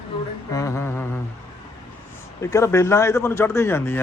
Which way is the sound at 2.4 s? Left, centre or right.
Centre.